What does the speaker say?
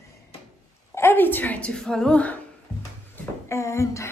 Abby tried to follow, and